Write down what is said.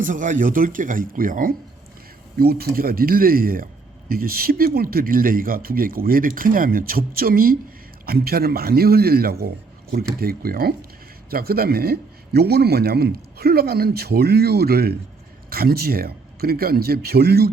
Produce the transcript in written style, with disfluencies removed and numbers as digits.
센서가 8개가 있고요. 요 두 개가 릴레이예요. 이게 12V 릴레이가 두 개 있고, 왜 이렇게 크냐면 접점이 암페어를 많이 흘리려고 그렇게 돼 있고요. 자, 그 다음에 요거는 뭐냐면 흘러가는 전류를 감지해요. 그러니까 이제 변류.